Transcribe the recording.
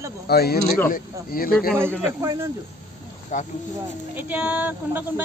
ये लेके। এতিয়া কোনোবা কোনোবা।